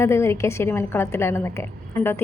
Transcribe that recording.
അത് വരിക്കാശ്ശേരി മനക്കുളത്തിലാണെന്നൊക്കെ. കണ്ടോ?